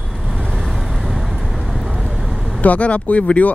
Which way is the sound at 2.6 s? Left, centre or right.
Left.